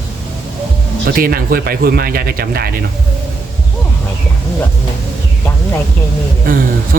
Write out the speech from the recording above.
บางทีนั่งคุยไปคุยมายายก็จำได้เลยเนาะ ไม่จำหรอกนี่จำได้แค่นี้เลย เออส